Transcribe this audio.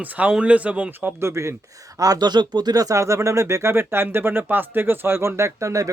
Soundless এবং শব্দবিহীন। আর দর্শক, প্রতিটা চার্জার ফ্যান আপনি ব্যাকআপের টাইম দেবেন 5 থেকে 6 ঘন্টা একটা।